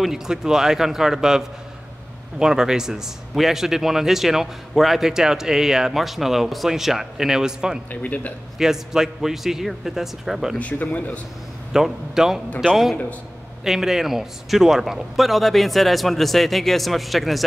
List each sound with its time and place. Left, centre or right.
0.0 s speech: centre
7.9 s speech: left
8.5 s a man's voice: centre
10.6 s speech: left
11.7 s speech: centre
13.7 s a man's voice: centre